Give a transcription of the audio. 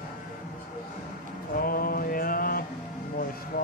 Oh yeah, vois.